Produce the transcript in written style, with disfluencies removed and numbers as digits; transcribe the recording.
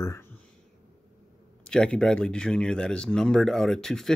Jackie Bradley Jr., that is numbered out of 250.